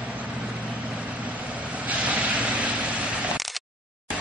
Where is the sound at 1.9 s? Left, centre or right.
Right.